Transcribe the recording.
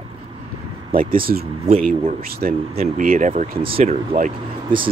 Like, this is way worse than we had ever considered. Like, this